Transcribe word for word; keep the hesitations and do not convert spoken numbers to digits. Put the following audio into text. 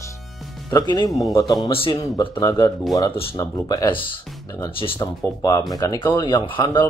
Truk ini menggotong mesin bertenaga dua ratus enam puluh P S dengan sistem pompa mechanical yang handal.